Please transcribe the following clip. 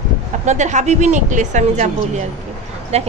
আপনাদের হাবিবি নেকলেস আমি যা বলি আর কি। দেখেন।